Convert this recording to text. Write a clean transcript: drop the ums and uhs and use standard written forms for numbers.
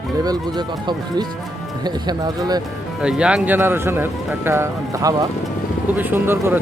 Level বুঝে কথা বলিস। এখানে আসলে ইয়াং জেনারেশনের একটা ধাবা, খুবই সুন্দর করে।